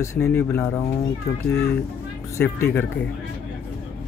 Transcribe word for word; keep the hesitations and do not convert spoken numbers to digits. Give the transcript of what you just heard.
इसलिए नहीं बना रहा हूँ क्योंकि सेफ्टी करके।